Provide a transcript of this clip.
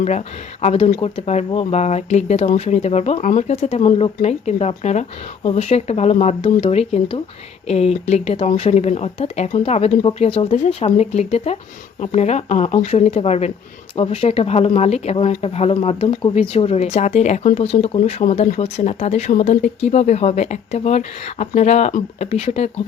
আমরা আবেদন করতে পারবো বা ক্লিক ডেতে অংশ নিতে পারবো। আমার কাছে তেমন লোক নাই, কিন্তু আপনারা অবশ্যই একটা ভালো মাধ্যম ধরে কিন্তু এই ক্লিক ডেতে অংশ নেবেন। অর্থাৎ এখন তো আবেদন প্রক্রিয়া চলতেছে, সামনে ক্লিক ডেতে আপনারা অংশ নিতে পারবেন। অবশ্যই একটা ভালো মালিক এবং একটা ভালো মাধ্যম খুবই জরুরি। যাদের এখন পর্যন্ত কোনো সমাধান হচ্ছে না, তাদের সমাধানটা কীভাবে হবে, একটাবার আপনারা বিষয়টা।